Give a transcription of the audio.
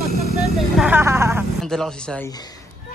Andala ko si Sai.